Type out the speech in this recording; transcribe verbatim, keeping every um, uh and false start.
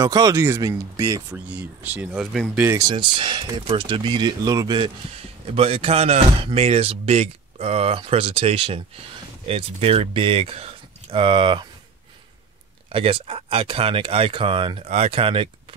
Know, Call of Duty has been big for years. You know, it's been big since it first debuted a little bit, but it kind of made its big uh, presentation. It's very big, uh, I guess, iconic icon, iconic.